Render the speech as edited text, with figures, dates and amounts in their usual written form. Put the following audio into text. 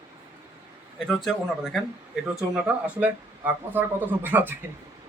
এটা হচ্ছে ওনাটা দেখেন, এটা হচ্ছে ওনাটা। আসলে কথা আর কতক্ষণ বলা যায়।